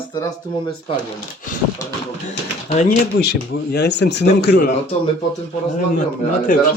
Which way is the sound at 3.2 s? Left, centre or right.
Left.